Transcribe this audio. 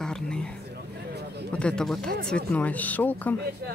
Шикарные. Вот это вот цветное с шелком.